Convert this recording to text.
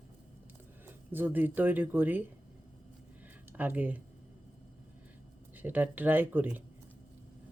যদি তৈরি করি আগে সেটা ট্রাই করি।